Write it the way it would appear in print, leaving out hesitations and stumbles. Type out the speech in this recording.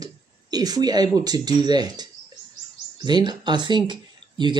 If we're able to do that, then I think you're